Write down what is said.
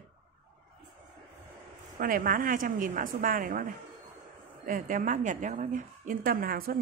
Con này bán 200.000 mã số 3 này các bác này. Đây là tem mác Nhật nhé các bác nhé. Yên tâm là hàng xuất.